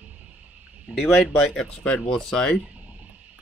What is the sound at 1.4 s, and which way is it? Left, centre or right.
Speech, centre.